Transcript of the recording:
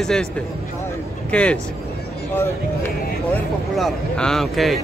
Es este? ¿Qué es? Poder Popular. Ah, ok.